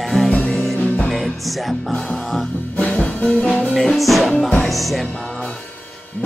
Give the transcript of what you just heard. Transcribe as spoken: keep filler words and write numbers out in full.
Metsämaa, metsämaisema.